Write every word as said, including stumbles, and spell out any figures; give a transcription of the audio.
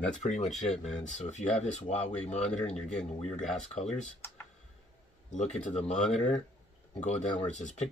That's pretty much it, man. So if you have this Huawei monitor and you're getting weird ass colors, look into the monitor, go down where it says picture.